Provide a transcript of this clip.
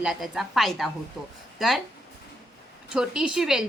त्याचा फायदा होतो. तर छोटीशी वेल.